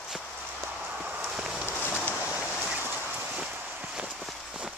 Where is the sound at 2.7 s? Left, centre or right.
Right.